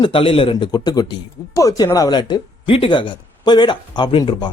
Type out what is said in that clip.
தலையில ரெண்டு கொட்டு கொட்டி, உப்பை வச்சு என்னடா விளையாட்டு, வீட்டுக்கு ஆகாது, போய் வேடா அப்படின்னு இருப்பாங்க.